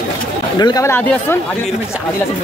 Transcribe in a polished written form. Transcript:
डोल का बोला आधी लसूण।